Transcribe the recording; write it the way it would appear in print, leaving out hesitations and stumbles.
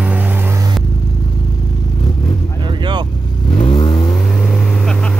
There we go.